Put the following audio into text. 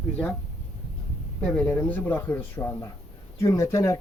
Güzel bebelerimizi bırakıyoruz şu anda. Cümleten.